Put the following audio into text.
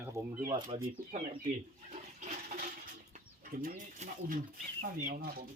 นะครับผมหรือว่าสวัสดีทุกท่านใน FC ทีนี้มาอุ่นข้าวเหนียวนะครับผม